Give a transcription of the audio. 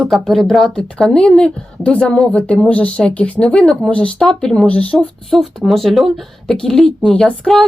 Перебрати тканини, дозамовити, може, ще якихось новинок, може, штапель, може, софт, може, льон, такі літні яскраві.